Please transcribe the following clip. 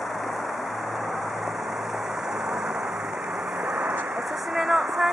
おすすめの。